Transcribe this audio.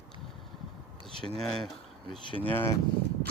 Зачиняє, відчиняє.